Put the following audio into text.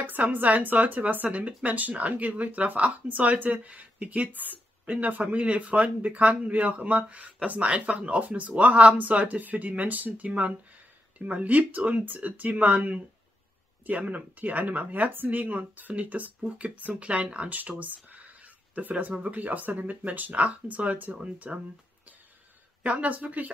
Aufmerksam sein sollte, was seine Mitmenschen angeht, wo ich darauf achten sollte, wie geht's in der Familie, Freunden, Bekannten, wie auch immer, dass man einfach ein offenes Ohr haben sollte für die Menschen, die man liebt und die einem am Herzen liegen. Und finde ich, das Buch gibt so einen kleinen Anstoß dafür, dass man wirklich auf seine Mitmenschen achten sollte. Und ja, und das wirklich